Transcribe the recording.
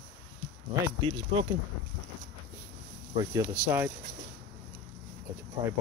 All right, bead is broken. Break the other side. Got the pry bar.